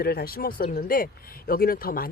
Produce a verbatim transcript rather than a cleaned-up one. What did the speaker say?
다 심었었는데 여기는 더 많이.